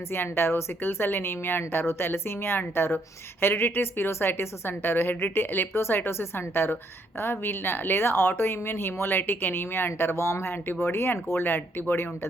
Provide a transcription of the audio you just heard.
అంటారు, sickle cell anaemia అంటారు, థెలసీమియా అంటారు, హెరిడిటరీ స్పిరోసైటోసిస్ అంటారు, హెరిడిటరీ ఎలిప్టోసైటోసిస్ అంటారు, వీళ్ళ లేదా auto immune haemolytic anaemia అంటారు. Warm antibody and cold antibody ఉంటుంది.